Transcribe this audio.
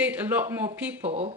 Date a lot more people.